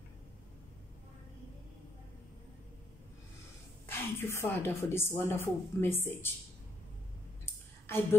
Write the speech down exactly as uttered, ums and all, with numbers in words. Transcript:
Thank you, Father, for this wonderful message. I believe.